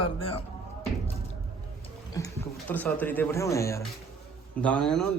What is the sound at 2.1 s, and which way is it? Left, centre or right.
Speech, centre.